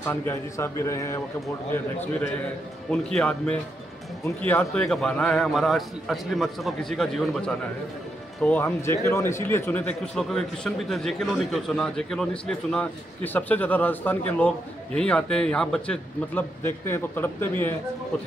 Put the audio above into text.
राजस्थान के आईजी साहब भी रहे हैं, वक्फ बोर्ड के अध्यक्ष भी रहे हैं। उनकी याद में, उनकी याद तो एक बहाना है, हमारा असली मकसद तो किसी का जीवन बचाना है। तो हम जेके लोन इसीलिए चुने थे, कुछ लोगों के क्वेश्चन भी थे जेके लोन ही क्यों चुना। जेके लोन इसलिए चुना कि सबसे ज़्यादा राजस्थान के लोग यहीं आते हैं, यहाँ बच्चे मतलब देखते हैं तो तड़पते भी हैं तो।